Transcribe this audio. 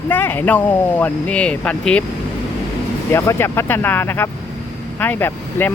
แน่นอนนี่พันทิพย์ เดี๋ยวก็จะพัฒนานะครับ ให้แบบแล